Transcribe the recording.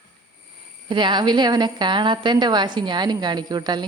രാവിലെ അവനെ കാണാത്തതിന്റെ വാശി ഞാനും കാണിക്കൂട്ടോ. അല്ലെങ്കിൽ.